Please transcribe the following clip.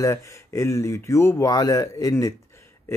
اليوتيوب وعلى النت.